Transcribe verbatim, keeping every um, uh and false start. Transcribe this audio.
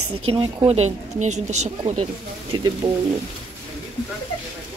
Isso aqui não é corante, me ajuda a achar corante de bolo.